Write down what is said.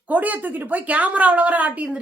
கொடியை தூக்கிட்டு போய் கேமராவில் வர ஆட்டி.